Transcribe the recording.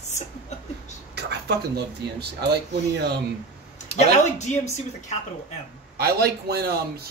So much. God, I fucking love DMC. I like when he Yeah, I like DMC with a capital M. I like when.